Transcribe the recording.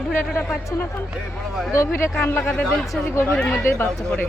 ঢুড়ে টুড়ে পাচ্ছে না, তখন গভীরে কান লাগাতে দেখছে যে গভীরের মধ্যে বাচ্চা পড়ে।